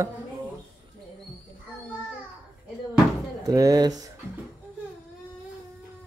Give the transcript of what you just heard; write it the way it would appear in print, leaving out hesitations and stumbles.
Tres.